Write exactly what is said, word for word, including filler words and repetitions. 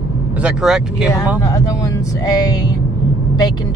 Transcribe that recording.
Is that correct, camera mom? Yeah, and the other one's a bacon.